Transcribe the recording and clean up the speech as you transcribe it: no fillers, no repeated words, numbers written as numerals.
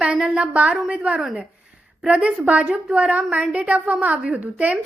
પેનલના 12 ઉમેદવારોને પ્રદેશ ભાજપ દ્વારા મેન્ડેટ આપવામાં આવ્યું હતું. તેમ